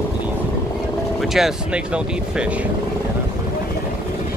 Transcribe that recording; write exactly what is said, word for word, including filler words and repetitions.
But yeah, snakes don't eat fish. You know?